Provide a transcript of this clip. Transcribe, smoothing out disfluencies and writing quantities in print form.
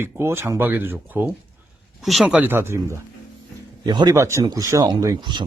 있고 장박에도 좋고 쿠션까지 다 드립니다. 예, 허리 받치는 쿠션, 엉덩이 쿠션.